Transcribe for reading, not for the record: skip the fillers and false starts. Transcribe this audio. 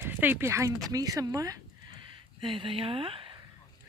They behind me somewhere. There they are.